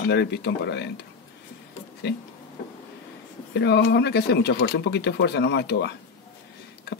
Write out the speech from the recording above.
Mandar el pistón para adentro, ¿sí? Pero no hay que hacer mucha fuerza, un poquito de fuerza nomás esto va.